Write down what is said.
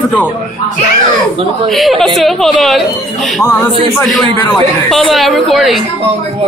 Difficult. I said, hold on. Hold on, let's see if I do any better like this. Hold on, I'm recording.